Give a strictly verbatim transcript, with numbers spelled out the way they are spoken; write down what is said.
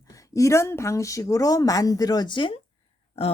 이런 방식으로 만들어진.